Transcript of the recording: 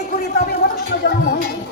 করি তবে মনুষ্য জন্ম হয়েছে।